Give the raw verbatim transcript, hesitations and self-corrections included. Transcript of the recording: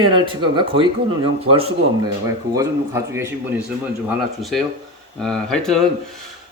엔알티가 거기 거는 영 구할 수가 없네요. 그거 좀 가지고 계신 분 있으면 좀 하나 주세요. 아, 하여튼.